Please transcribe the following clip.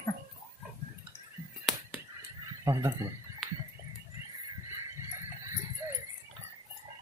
धर तुला.